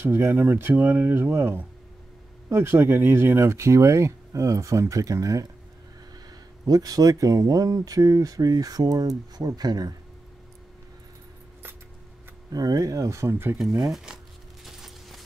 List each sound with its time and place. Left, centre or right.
0.0 s speech: right
6.6 s speech: right
12.5 s speech: right
13.6 s speech: centre
13.9 s zipper: centre